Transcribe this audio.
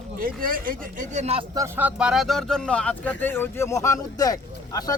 এই যে নাস্তার স্বাদ বাড়ায় দেওয়ার জন্য আজকের যে ওই যে মহান উদ্যোগ, আশা।